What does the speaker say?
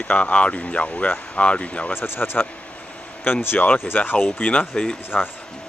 架阿聯酋嘅777，跟住我咧，其實後邊啦，你啊。